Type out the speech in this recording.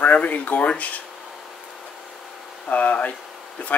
For every engorged, if I